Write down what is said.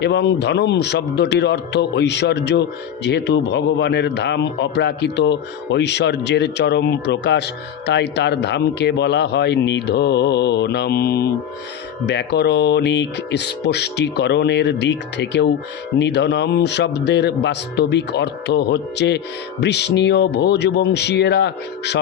এবং ধনম শব্দটির অর্থ ঐশ্বর্য। যেহেতু ভগবানের ধাম অপ্রাকৃত ঐশ্বর্যের চরম প্রকাশ, তাই তার ধামকে বলা হয় নিধনম। ব্যাকরণিক স্পষ্টীকরণের দিক থেকেও নিধনম শব্দের বাস্তবিক অর্থ হচ্ছে বৃষ্ণীয় ভোজবংশীয়রা।